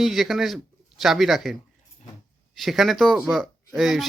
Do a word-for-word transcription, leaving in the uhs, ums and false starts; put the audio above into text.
যেখানে চাবি রাখেন সেখানে তো বা, এই।